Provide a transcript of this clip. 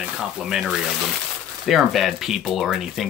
And complimentary of them. They aren't bad people or anything.